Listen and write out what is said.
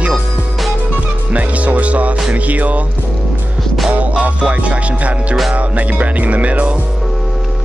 Heel. Nike Solarsoft in the heel. All off-white traction pattern throughout. Nike branding in the middle.